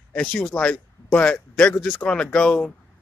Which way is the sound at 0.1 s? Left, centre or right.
Centre.